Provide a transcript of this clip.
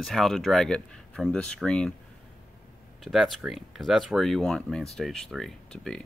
Is how to drag it from this screen to that screen, because that's where you want MainStage 3 to be.